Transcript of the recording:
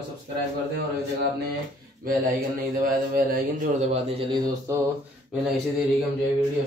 Subscribe कर दें और अभी तक आपने बेल आइकन नहीं दबाया तो बेल आइकन जोर दबा दें। चलिए दोस्तों, बिना किसी देरी के हम जो है वीडियो।